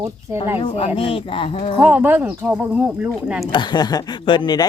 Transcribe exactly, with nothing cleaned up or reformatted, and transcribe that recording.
ใส่ไหลใส่อันนั้น ข้อเบิ้งข้อเบิ้งหูปลูกนั่น เพิ่นนี่ได้.